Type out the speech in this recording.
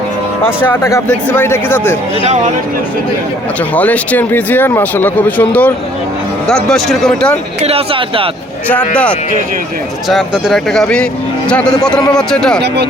পাশে আটা গাব দেখছি ভাই, এটা কি জাতের? আচ্ছা, হলস্টেইন ফ্রিজিয়ান, মাশাআল্লাহ খুবই সুন্দর। দাঁত বয়স কিরকম এটার? এটা চার দাঁত। চার দাঁত। জি। আচ্ছা, চার দাঁতের একটা গাভি। চার দাঁতের কত নম্বর বাচ্চা এটা?